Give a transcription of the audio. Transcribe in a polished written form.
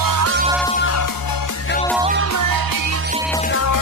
让我们一起。